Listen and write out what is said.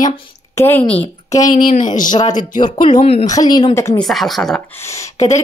كاينين الجراد الديور كلهم مخلين لهم داك المساحة الخضراء. كذلك.